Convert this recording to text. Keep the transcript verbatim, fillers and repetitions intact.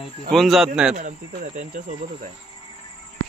कोण जात नाहीत? मॅडम, तिथंच आहे, त्यांच्या सोबतच आहे.